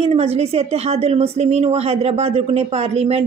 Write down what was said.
मजलिस इत्तेहादुल मुस्लिमीन व हैदराबाद रुकन पार्लियामेंट।